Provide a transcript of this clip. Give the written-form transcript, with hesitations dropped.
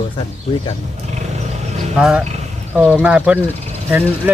ว่าซั่นคุยกัน เออง่ายเพิ่นเห็น